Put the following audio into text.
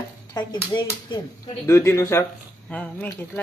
થાકી જવી જ કેમ. દૂધીનું શાક. હા, મેં કીધું.